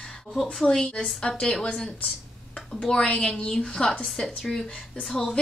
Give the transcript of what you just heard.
Hopefully this update wasn't boring and you got to sit through this whole video.